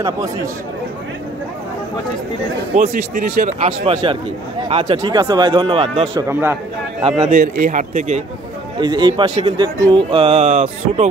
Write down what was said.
না 25? 25-30-এর আশপাশে আর কি। আচ্ছা ঠিক আছে ভাই, ধন্যবাদ। দর্শক আমরা আপনাদের এই হাট থেকে এই যে এই পাশে কিন্তু একটু ছোট।